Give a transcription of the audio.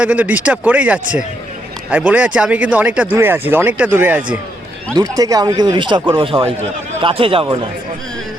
কিন্তু ডিস্টার্ব করেই যাচ্ছে। আমি বলে যাচ্ছি, আমি কিন্তু অনেকটা দূরে আছি, অনেকটা দূরে আছি। দূর থেকে আমি কিন্তু ডিস্টার্ব করবো সবাইকে, কাছে যাব না।